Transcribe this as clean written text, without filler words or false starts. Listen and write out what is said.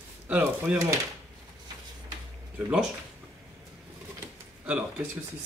Alors, premièrement, feuille blanche. Alors, qu'est-ce que c'est?